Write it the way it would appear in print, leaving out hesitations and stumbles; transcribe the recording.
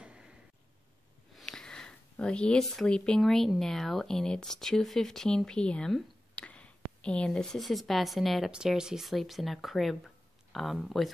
Well, he is sleeping right now, and it's 2:15 p.m. And this is his bassinet upstairs. He sleeps in a crib with